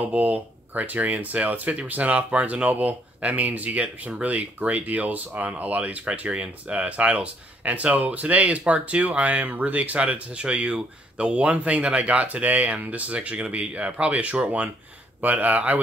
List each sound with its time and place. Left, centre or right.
0.0 s speech: right